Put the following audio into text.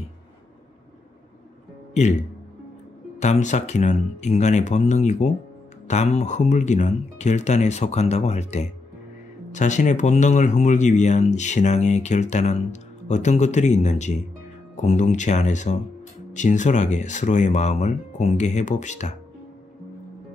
1. 담 쌓기는 인간의 본능이고 담 허물기는 결단에 속한다고 할 때 자신의 본능을 허물기 위한 신앙의 결단은 어떤 것들이 있는지 공동체 안에서 진솔하게 서로의 마음을 공개해 봅시다.